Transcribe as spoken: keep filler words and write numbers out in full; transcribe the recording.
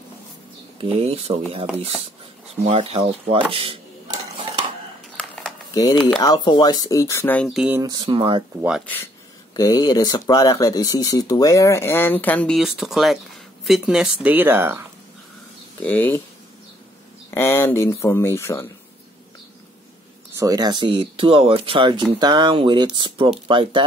Okay, so we have this smart health watch. Okay, the Alfawise H nineteen smartwatch. Okay, it is a product that is easy to wear and can be used to collect fitness data. Okay, and information. So it has a two hour charging time with its proprietary